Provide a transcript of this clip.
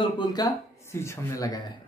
पोल का स्विच हमने लगाया है।